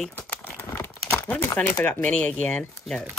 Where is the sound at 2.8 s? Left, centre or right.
Centre.